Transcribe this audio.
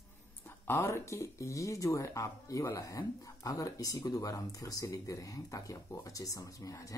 और कि ये जो है आप ये वाला है, अगर इसी को दोबारा हम फिर से लिख दे रहे हैं ताकि आपको अच्छे समझ में आ जाए।